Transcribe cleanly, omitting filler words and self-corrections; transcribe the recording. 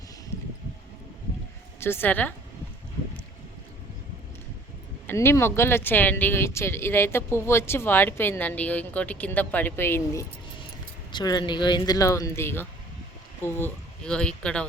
చూసారా, అన్ని మొగ్గలు వచ్చాయండి. ఇదైతే పువ్వు వచ్చి వాడిపోయిందండి. ఇగో ఇంకోటి కింద పడిపోయింది చూడండి. ఇగో ఇందులో ఉంది, ఇగో పువ్వు, ఇగో ఇక్కడ.